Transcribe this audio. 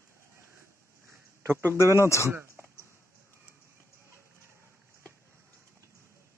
ঠক ঠক দেবে না তো?